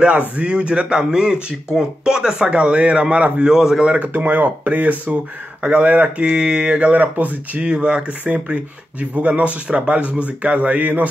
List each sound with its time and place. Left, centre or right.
0.4 s speech: right
3.4 s mantra: centre
3.8 s speech: right
4.1 s speech: right
6.4 s mantra: centre
6.8 s speech: right
7.7 s speech: right